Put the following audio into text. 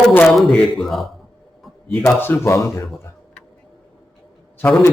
구하면 되겠구나. 이 값을 구하면 되는 거다. 자, 근데